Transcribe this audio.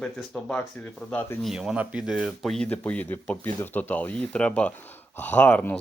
100 баксів і продати. Ні, вона піде, поїде, поїде, піде в тотал. Її треба гарно.